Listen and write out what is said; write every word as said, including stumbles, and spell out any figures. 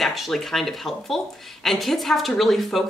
Actually kind of helpful, and kids have to really focus.